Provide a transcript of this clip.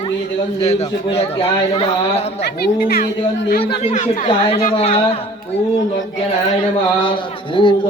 গন্ধে বৈরাগ্যায় নমঃ। ওম গন্ধে সূর্যায় নমঃ। ওম অজ্ঞানায় নমঃ। ওম।